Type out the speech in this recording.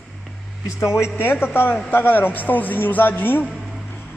Pistão 80, tá, galera? Um pistãozinho usadinho.